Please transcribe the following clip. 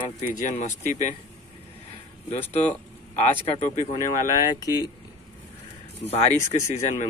Pigeon मस्ती पे। दोस्तों आज का टॉपिक होने वाला है कि बारिश के सीज़न में।